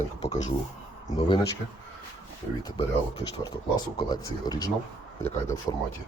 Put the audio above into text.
Покажу новиночки від Беріалок 4 класу в колекції Original, яка йде в форматі.